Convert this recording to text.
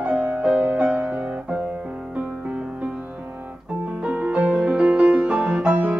(no speech)